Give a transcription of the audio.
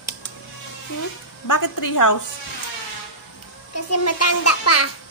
Hmm? Bakit tree house? Kasi matanda pa.